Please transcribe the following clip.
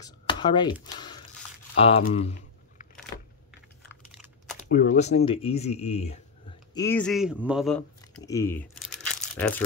Hooray. We were listening to Eazy-E. Easy Mother E. That's